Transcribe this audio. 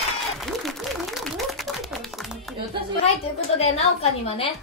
はい、ということで、なおかにはね。